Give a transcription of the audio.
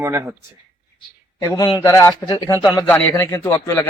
মনে হচ্ছে। এবং যারা আশপাশে এখানে তো আমরা জানি এখানে কিন্তু অত্র এলাকা।